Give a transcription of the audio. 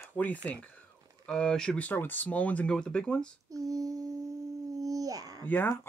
What do you think? Should we start with the small ones and go with the big ones? Yeah. Yeah?